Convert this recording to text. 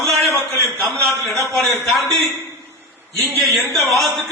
சமுதாய மக்களையும் தமிழ்நாட்டில் எடப்பாடியை தாண்டி இங்கே எந்த வாதத்துக்கு.